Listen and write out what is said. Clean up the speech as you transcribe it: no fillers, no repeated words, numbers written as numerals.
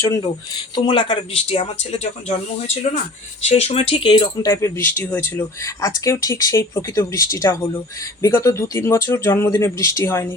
প্রচণ্ড তুমুল আকার বৃষ্টি। আমার ছেলে যখন জন্ম হয়েছিল না, সেই সময় ঠিক এই রকম টাইপের বৃষ্টি হয়েছিল। আজকেও ঠিক সেই প্রকৃত বৃষ্টিটা হলো। বিগত 2-3 বছর জন্মদিনে বৃষ্টি হয়নি।